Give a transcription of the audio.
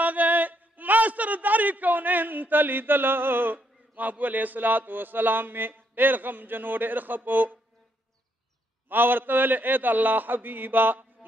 راغی، ما سردار کونین ته لیدل، محبوب علیه الصلوۃ والسلام مې ډېر غمجن و، ډېر خپه و. ما ورته ویل، ای د الله حبیبه،